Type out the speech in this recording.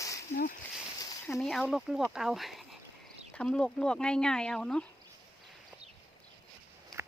เนาะ อันนี้เอาลวกๆเอา ทำลวกๆง่ายๆเอาเนาะ